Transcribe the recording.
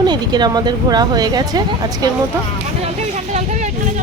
এদিকের আমাদের ঘোরা হয়ে গেছে আজকের মতো।